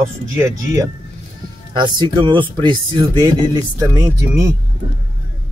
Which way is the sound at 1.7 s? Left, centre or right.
Centre.